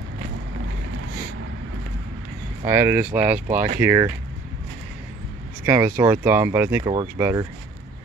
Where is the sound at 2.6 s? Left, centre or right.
Centre.